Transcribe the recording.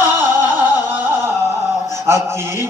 अकीदा।